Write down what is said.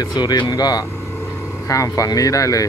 สุรินทร์ก็ ข้ามฝั่งนี้ได้เลย